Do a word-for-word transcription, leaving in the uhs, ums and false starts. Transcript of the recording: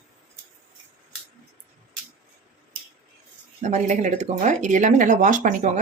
இந்த மாதிரி இலைகள் எடுத்துக்கோங்க. இது எல்லாமே நல்லா வாஷ் பண்ணிக்கோங்க.